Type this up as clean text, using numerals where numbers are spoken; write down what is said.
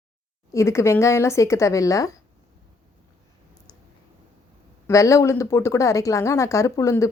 இதுக்கு வெங்காயம்லாம் சேர்க்க தேவையில்லை. வெள்ளை உளுந்து போட்டு கூட அரைக்கலாங்க. ஆனால் கருப்பு உளுந்து.